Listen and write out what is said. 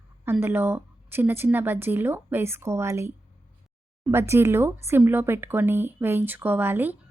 అందులో చిన్న చిన్న బజ్జీలు వేసుకోవాలి. బజ్జీలు సిమ్లో పెట్టుకొని వేయించుకోవాలి.